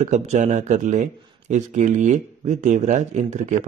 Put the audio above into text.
कब्जा ना कर लें, इसके लिए वे देवराज इंद्र के।